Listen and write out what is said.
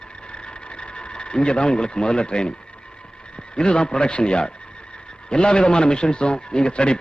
இங்க தான் உங்களுக்கு முதல்ல ட்ரைனிங். இதுதான் ப்ரொடக்ஷன் யார்ட். எல்லா விதமான மிஷின்ஸும் நீங்க ஸ்டடி.